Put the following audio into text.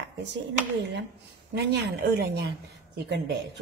Cái dĩ nó ghê lắm, nó nhàn ơi là nhàn, chỉ cần để.